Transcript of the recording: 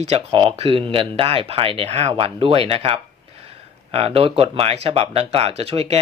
จะขอคืนเงินได้ภายใน 5 วันด้วยนะครับ โดยกฎหมายฉบับดังกล่าวจะช่วยแก้